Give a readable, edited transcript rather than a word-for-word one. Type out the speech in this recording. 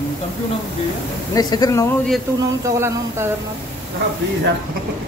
ତମେ ପିଉନ? ନାଇଁ, ସେଥିରେ ନଉନୁ, ଯିଏ ତୁ ନଉନୁ, ଚଗଲା ନଉନୁ, ତା ଦେହରେ ନଉନୁ।